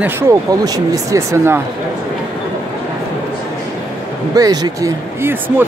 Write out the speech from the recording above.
Шоу получим, естественно, бейджики и смотрим.